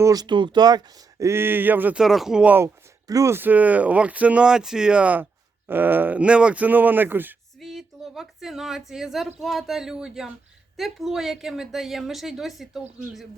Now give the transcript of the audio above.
Штук, так? І я вже це рахував. Плюс вакцинація, невакциноване курча. Світло, вакцинація, зарплата людям, тепло, яке ми даємо. Ми ще й досі то.